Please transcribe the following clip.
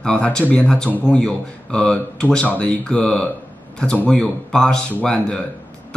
然后它这边它总共有多少的一个，它总共有80万的。